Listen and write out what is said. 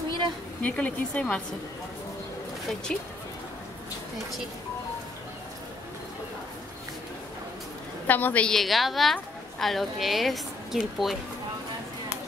Mira. Miércoles 15 de marzo. Tai Chi. Tai Chi. Estamos de llegada a lo que es Quilpué.